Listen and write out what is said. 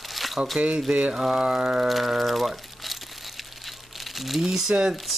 Okay, they are what? Decent.